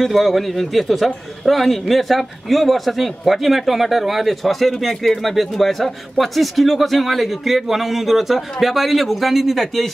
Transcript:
भयो भने त्यस्तो छ। र अनि मेयर साहब, यो वर्ष चाहिँ भटिमा टमाटर उहाँले 600 रुपियाँ क्रेटमा बेच्नु भएछ। 25 किलोको चाहिँ उहाँले क्रेट बनाउनु हुँदो रहेछ। व्यापारीले भुक्तानी दिँदा 23।